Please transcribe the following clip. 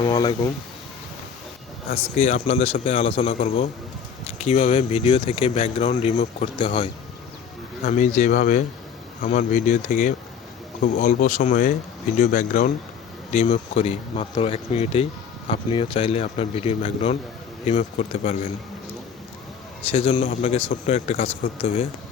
আলাইকুম। আজকে আপনাদের সাথে আলোচনা করব কিভাবে ভিডিও থেকে ব্যাকগ্রাউন্ড রিমুভ করতে হয়। আমি যেভাবে আমার ভিডিও থেকে খুব অল্প সময়ে video background remove করি, মাত্র 1 মিনিটেই, আপনিও চাইলে আপনার video background remove করতে পারবেন। সেজন্য আপনাকে ছোট্ট একটা কাজ করতে হবে।